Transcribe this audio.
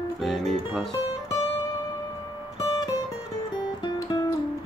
레, 미, 파, 솔.